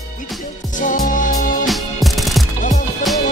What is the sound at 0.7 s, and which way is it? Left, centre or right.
Music, left.